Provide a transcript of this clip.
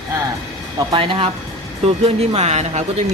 ต่อไปนะครับ ตัวเครื่องที่มานะครับก็จะมี